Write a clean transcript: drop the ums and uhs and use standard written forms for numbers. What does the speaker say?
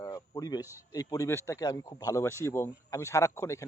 পরিবেশ, এই পরিবেশটাকে আমি খুব ভালোবাসি এবং আমি সারাক্ষণ এখানে।